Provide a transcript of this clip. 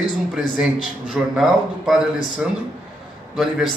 Um presente, o jornal do Padre Alessandro do aniversário.